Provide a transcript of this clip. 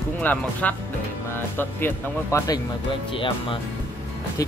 Cũng làm bằng sắt để mà thuận tiện trong cái quá trình mà quý anh chị em thi.